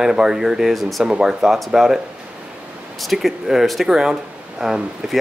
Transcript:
Of our yurt is and some of our thoughts about it. Stick around. If you